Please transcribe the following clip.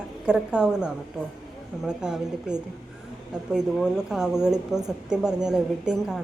അക്കരക്കാവ് എന്നാണ് കേട്ടോ നമ്മളെ കാവിന്റെ പേര്. അപ്പോൾ ഇതുപോലുള്ള കാവുകളിപ്പം സത്യം പറഞ്ഞാൽ എവിടെയും കാണാൻ.